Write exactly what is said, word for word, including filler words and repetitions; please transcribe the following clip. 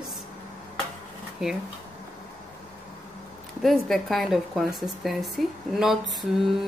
Here, this is the kind of consistency, not too.